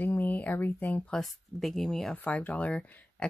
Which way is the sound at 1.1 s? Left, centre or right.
Centre.